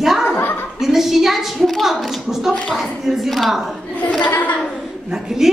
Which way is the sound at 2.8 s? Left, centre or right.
Centre.